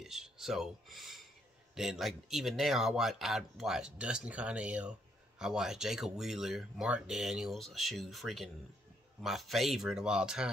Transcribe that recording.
So then, like, even now, I watch Dustin Connell, I watch Jacob Wheeler, Mark Daniels, shoot, freaking my favorite of all time,